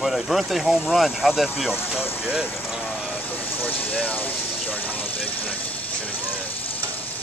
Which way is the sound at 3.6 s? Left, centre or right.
Left.